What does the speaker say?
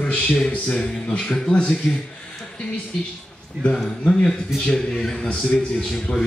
Возвращаемся немножко к классике. Оптимистично. Да, но нет печальнее на свете, чем повесть.